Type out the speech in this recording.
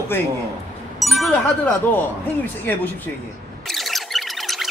형님. 이걸 하더라도 형님이 세게 해보십시오, 형님.